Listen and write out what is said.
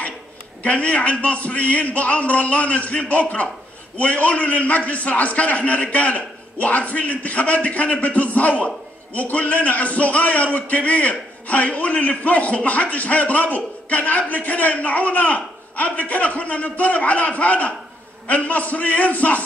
جميع المصريين بأمر الله نازلين بكره ويقولوا للمجلس العسكري إحنا رجاله وعارفين الانتخابات دي كانت بتتزور، وكلنا الصغير والكبير هيقول اللي في مخه، محدش هيضربه. كان قبل كده يمنعونا، قبل كده كنا نتضرب على قفانا. المصريين صح.